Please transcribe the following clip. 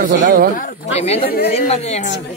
Soldado, ¿eh? Tremendo fusil maneja.